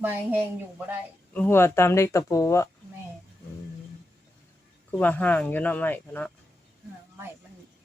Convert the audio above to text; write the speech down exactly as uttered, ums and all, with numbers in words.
มาแฮงๆอยู่บ่ได้ มันหัวตามเลขตะปูอะ แม่ อืมคือว่าห่างอยู่เนาะไม้ก็เนาะ อ่าไม้มัน